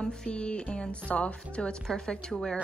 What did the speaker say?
Comfy and soft, so it's perfect to wear